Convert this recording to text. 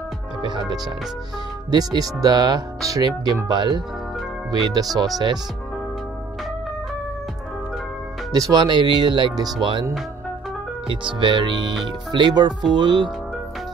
If I had the chance. This is the shrimp gimbal with the sauces. This one, I really like this one. It's very flavorful.